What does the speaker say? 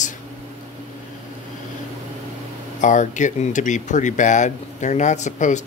Are getting to be pretty bad. They're not supposed